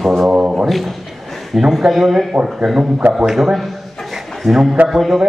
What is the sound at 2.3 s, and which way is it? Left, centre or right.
Speech, centre.